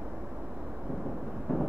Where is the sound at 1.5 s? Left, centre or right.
Left.